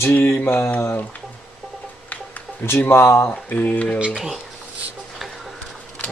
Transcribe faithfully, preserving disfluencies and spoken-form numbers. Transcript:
Gmail. Gmail. Počkej.